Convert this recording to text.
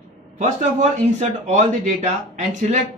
First of all, insert all the data and select